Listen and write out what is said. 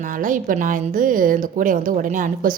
இப்போ நான் வந்து இந்த கூடையை வந்து உடனே அனுப்ப.